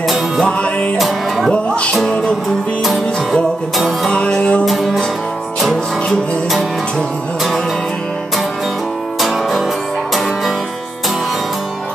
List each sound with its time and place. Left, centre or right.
0.5 s music: left
0.9 s music: centre
1.5 s music: left
2.8 s music: centre
4.1 s music: left
4.6 s music: centre